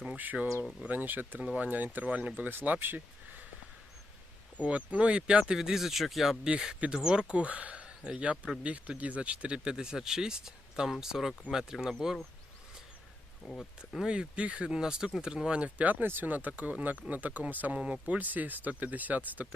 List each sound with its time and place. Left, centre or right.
0.2 s speech: right
4.6 s speech: right
13.4 s speech: centre
14.0 s speech: centre
17.7 s speech: centre